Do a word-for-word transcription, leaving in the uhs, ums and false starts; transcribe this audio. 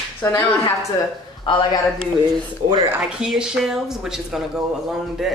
So now I have to, all I gotta do is order IKEA shelves, which is gonna go along that.